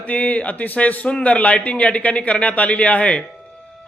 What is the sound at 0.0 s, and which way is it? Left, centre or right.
A man's voice, left.